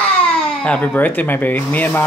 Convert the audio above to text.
Happy birthday, my baby. Me and